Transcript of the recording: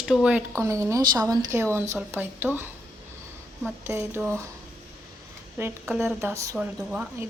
ಇಷ್ಟು ಹೂವು ಇಟ್ಕೊಂಡಿದ್ದೀನಿ. ಶಾವಂತಿಗೆ ಹೂವು ಒಂದು ಸ್ವಲ್ಪ ಇತ್ತು. ಮತ್ತು ಇದು ರೆಡ್ ಕಲರ್ ದಾಸವಾಳದ ಹೂವು.